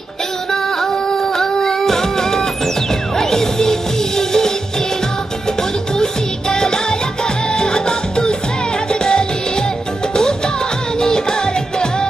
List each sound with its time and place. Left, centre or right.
0.5 s music: centre
6.5 s music: left
11.0 s music: left